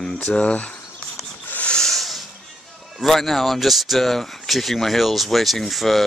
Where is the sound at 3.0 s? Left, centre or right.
Centre.